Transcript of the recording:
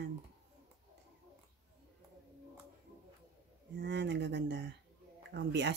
Yan, ang gaganda. Ang bias.